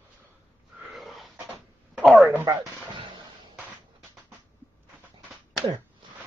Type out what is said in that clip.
All right, I'm back. There.